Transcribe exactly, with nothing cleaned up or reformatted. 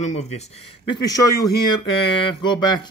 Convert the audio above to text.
Of this. Let me show you here, uh, go back.